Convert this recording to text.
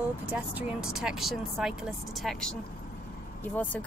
Pedestrian detection, cyclist detection. You've also